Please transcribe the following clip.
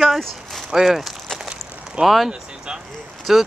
Guys, wait, wait. 1, 2.